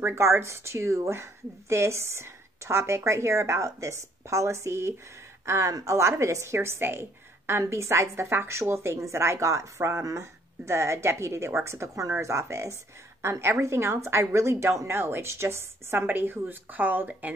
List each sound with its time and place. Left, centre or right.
0.0 s a woman's voice: right